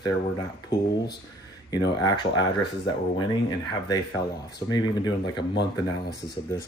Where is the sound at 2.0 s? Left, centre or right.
Centre.